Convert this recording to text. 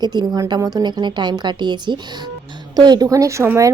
3 ঘন্টা মতন এখানে টাইম কাটিয়েছি। তো এইটুখানি সময়ের।